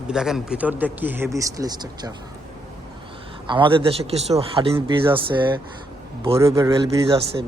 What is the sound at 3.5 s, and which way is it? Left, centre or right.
Speech, centre.